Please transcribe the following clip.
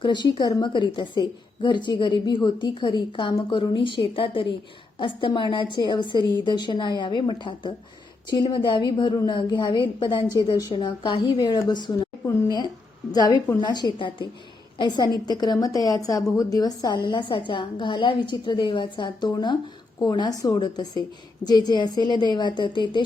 कृषी कर्म करीत असे. घरची गरिबी होती खरी, काम करुणी शेतातरी, अस्तमानाचे अवसरी दर्शना यावे मठात. चिलम द्यावी भरून, घ्यावे पदांचे दर्शन, काही वेळ बसून पुण्य जावे पुन्हा शेताते. ऐसा नित्यक्रम तयाचा बहुत दिवस चालला साचा. घाला विचित्र दैवाचा, तो न कोणा सोडतसे. जे जे असेल दैवात ते ते.